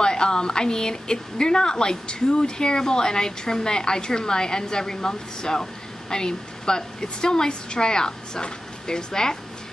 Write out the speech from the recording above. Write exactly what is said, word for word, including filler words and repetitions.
But, um, I mean, it, they're not like too terrible, and I trim that, I trim my ends every month, so, I mean, but it's still nice to try out, so there's that.